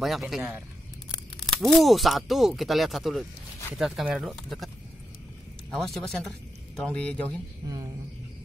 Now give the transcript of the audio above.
Banyak pakainya. Wuh, satu. Kita lihat satu dulu. Kita lihat kamera dulu dekat. Awas, coba center. Tolong dijauhin.